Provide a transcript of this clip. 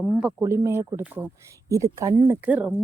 ரொம்ப குளுமையை கொடுக்கும். இது கண்ணுக்கு ரொம்ப.